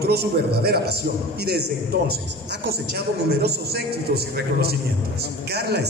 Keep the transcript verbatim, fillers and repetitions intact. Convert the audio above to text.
Su verdadera pasión y desde entonces ha cosechado numerosos éxitos y reconocimientos. Carla.